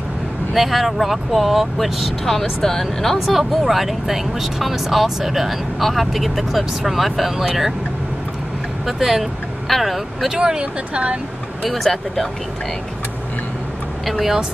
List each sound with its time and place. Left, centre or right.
0.6 s speech: centre
2.2 s speech: centre
3.3 s speech: centre
8.8 s speech: centre
10.3 s speech: right
10.6 s speech: right
11.6 s speech: centre